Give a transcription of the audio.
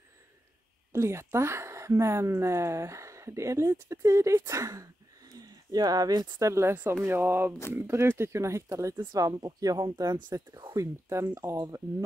leta. Men det är lite för tidigt. Jag är vid ett ställe som jag brukar kunna hitta lite svamp och jag har inte ens sett skymten av.